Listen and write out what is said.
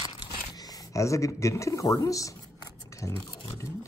Has a good concordance. Concordance.